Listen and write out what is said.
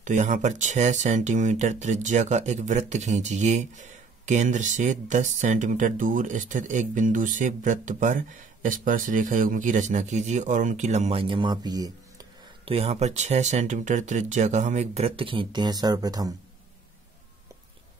तो यहाँ पर 6 सेंटीमीटर त्रिज्या का एक वृत्त खींचिए। केंद्र से 10 सेंटीमीटर दूर स्थित एक बिंदु से वृत्त पर स्पर्श रेखा युग्म की रचना कीजिए और उनकी लंबाइयाँ मापिए। तो यहाँ पर 6 सेंटीमीटर त्रिज्या का हम एक वृत्त खींचते हैं सर्वप्रथम।